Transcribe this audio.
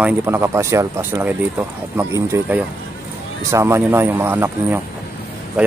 Hindi pa nakapasyal, pasyal na kayo dito at mag-enjoy kayo. Isama nyo na yung mga anak niyo. Kaya